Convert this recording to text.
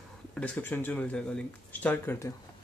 Description से मिल जाएगा link. Start करते हैं।